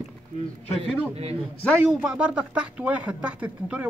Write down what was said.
شايفينه؟ زيه بقى بردك تحت واحد تحت ال tentorium.